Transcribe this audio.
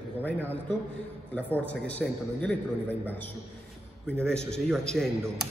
Va in alto, la forza che sentono gli elettroni va in basso. Quindi adesso se io accendo